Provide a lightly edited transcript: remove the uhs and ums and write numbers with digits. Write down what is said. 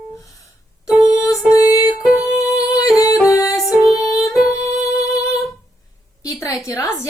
То зникає десь вона. І третій раз.